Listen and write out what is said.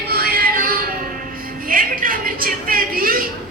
పోయాడు. ఏమిట్రా మీరు చెప్పేది?